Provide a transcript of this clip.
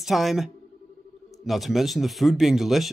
Time. Not to mention the food being delicious.